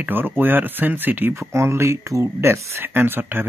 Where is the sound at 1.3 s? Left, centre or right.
Right.